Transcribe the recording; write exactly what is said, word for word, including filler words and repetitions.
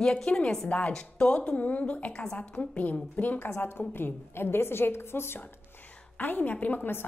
E aqui na minha cidade, todo mundo é casado com primo, primo casado com primo. É desse jeito que funciona. Aí minha prima começou